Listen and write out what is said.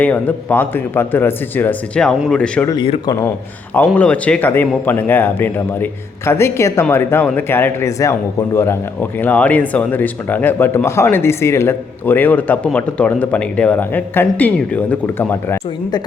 வந்து பார்த்து பார்த்து ரசித்து ரசித்து அவங்களுடைய ஷெடியூல் இருக்கணும், அவங்கள வச்சே கதையை மூவ் பண்ணுங்க அப்படின்ற மாதிரி கதைக்கேற்ற மாதிரி தான் வந்து கேரக்டரைஸே அவங்க கொண்டு வராங்க. ஓகேங்களா? ஆடியன்ஸை வந்து ரீச் பண்ணுறாங்க. பட் மகாநதி சீரியலில் ஒரே ஒரு தப்பு மட்டும் தொடர்ந்து பண்ணிக்கிட்டே வராங்க, கண்டினியூட்டி வந்து கொடுக்க மாட்டுறாங்க. ஸோ இந்த